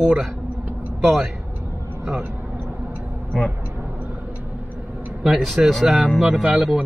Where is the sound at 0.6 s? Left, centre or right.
Right.